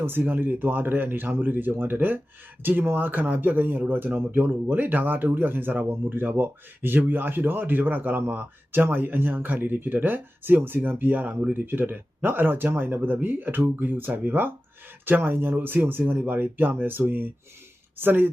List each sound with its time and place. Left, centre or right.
0.0 s speech: right